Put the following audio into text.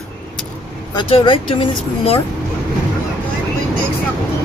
Ito, right? 2 minutes more? Hindi eksakto.